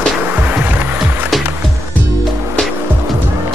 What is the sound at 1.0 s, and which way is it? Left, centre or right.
Music, right.